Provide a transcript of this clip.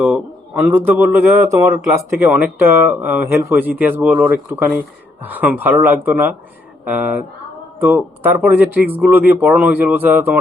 তো অনিরুদ্ধ বললো যে দাদা তোমার ক্লাস থেকে অনেকটা হেল্প হয়েছে। ইতিহাস ভূগোল ওর একটুখানি ভালো লাগতো না। তো তারপরে যে ট্রিক্সগুলো দিয়ে পড়ানো হয়েছিল, বলছে দাদা তোমার।